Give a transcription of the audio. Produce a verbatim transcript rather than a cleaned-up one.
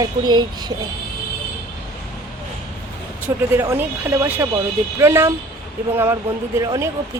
করি এই ছোটদের অনেক ভালোবাসা, বড়দের প্রণাম এবং আমার বন্ধুদের অনেক।